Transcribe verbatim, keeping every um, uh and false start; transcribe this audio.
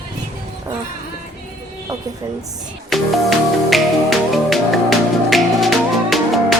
Okay friends.